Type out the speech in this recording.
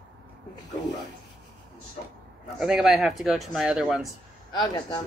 Go right and stop. I think I might have to go to my other ones. I'll get them.